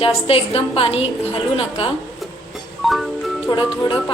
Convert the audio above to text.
जास्त एकदम पाणी घालू नका, थोडं थोडं.